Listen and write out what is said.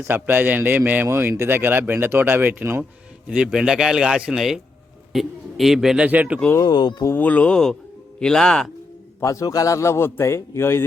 Supply చేయండి. మేము ఇంటి దగ్గర బెండ తోట పెట్టినాం. ఇది బెండకాయలు కాసినాయి. ఈ బెండ చెట్టుకు పువ్వులు ఇలా పసుపు కలర్లో పోతాయి. ఇగో ఇది.